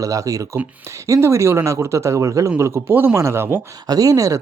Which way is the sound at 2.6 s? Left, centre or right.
Right.